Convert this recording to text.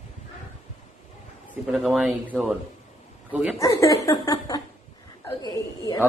Si pinakamay igsoon. Kugit. Okay, yeah.